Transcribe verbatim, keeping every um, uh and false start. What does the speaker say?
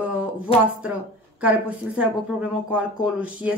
voastră, care posibil să aibă o problemă cu alcoolul și